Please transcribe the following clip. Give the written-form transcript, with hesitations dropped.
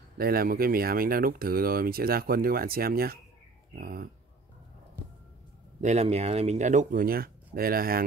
Đây là một cái mẻ mình đang đúc thử rồi, mình sẽ ra khuôn cho các bạn xem nhé. Đó. Đây là mẻ này mình đã đúc rồi nhá. Đây là hàng.